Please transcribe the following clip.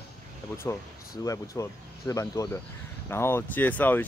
还不错，食物还不错，吃蛮多的。然后介绍一。